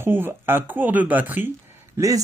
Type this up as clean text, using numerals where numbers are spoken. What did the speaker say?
Trouve à court de batterie, les